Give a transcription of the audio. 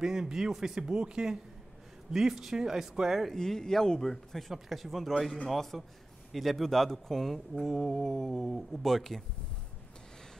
Airbnb, o Facebook, Lyft, a Square e a Uber. Principalmente no aplicativo Android nosso, ele é buildado com o Buck.